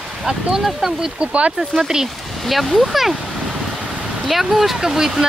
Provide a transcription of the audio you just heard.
А кто у нас там будет купаться? Смотри, лягуха? Лягушка будет у нас.